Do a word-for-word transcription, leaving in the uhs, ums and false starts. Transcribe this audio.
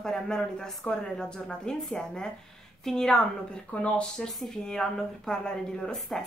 Fare a meno di trascorrere la giornata insieme, finiranno per conoscersi, finiranno per parlare di loro stessi.